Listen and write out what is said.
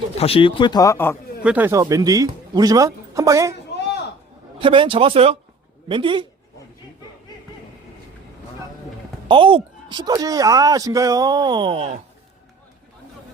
다시 쿠에타, 쿠에타에서 맨디. 우리지만 한 방에 태벤 잡았어요. 맨디. 어우, 슛까지. 아, 진가요.